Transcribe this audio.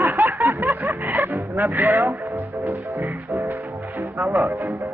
Isn't that swell? Now look.